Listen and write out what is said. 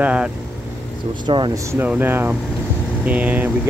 That. So it's starting to snow now, and we